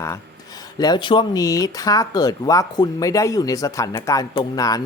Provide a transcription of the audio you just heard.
แล้วช่วงนี้ถ้าเกิดว่าคุณไม่ได้อยู่ในสถานการณ์ตรงนั้น